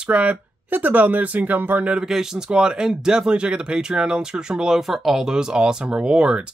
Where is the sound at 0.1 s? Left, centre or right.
Right.